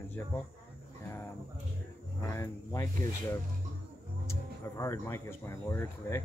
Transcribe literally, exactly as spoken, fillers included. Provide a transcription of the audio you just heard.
Zippo. Um, and Mike is, uh, I've hired Mike as my lawyer today.